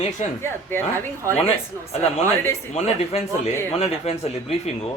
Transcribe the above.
Nation. Yeah, they are having holidays now, sir. ಅಲ್ಲ, ಮೊನ್ನೆ Holidays ಇತ್ತು. ಮೊನ್ನೆ ಡಿಫೆನ್ಸ್ ಅಲ್ಲಿ ಬ್ರೀಫಿಂಗು.